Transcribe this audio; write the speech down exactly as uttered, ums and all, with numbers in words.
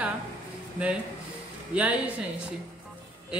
Né? E aí, gente,